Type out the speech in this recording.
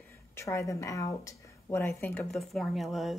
Try them out, what I think of the formulas.